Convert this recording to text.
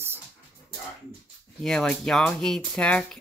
Yahi. Yeah, like Yaheetech.